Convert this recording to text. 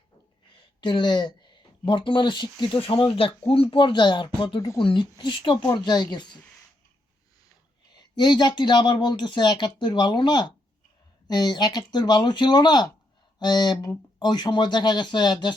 তাহলে বর্তমানে শিক্ষিত সমাজটা কোন পর্যায়ে আর কতটুকু নিকৃষ্ট পর্যায়ে গেছে। এই জাতিরা আবার বলতেছে ৭১ ভালো না, এই ৭১ ভালো ছিল না, ওই সময় দেখা গেছে দেশ।